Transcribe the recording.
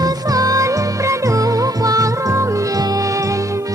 สนประดูกวางร่มเย็น